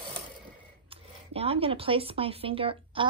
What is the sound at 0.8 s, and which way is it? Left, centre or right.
Speech, centre.